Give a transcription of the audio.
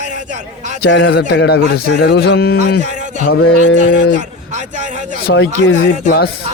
4000 টাকা ডাক উঠেছে। এটার ওজন হবে 6 কেজি প্লাস।